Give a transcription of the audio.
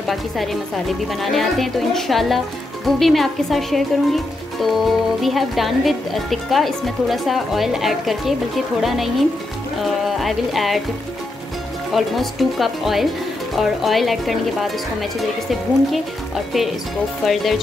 बाकी सारे मसाले भी बनाने आते हैं, तो इंशाल्लाह वो भी मैं आपके साथ शेयर करूँगी। तो we have done with tikka. इसमें थोड़ा सा ऑयल ऐड करके, बल्कि थोड़ा नहीं, I will add almost 2 cup oil। और ऑयल ऐड करने के बाद इसको मैं अच्छे तरीके से भून के और फिर इसको फर्दर।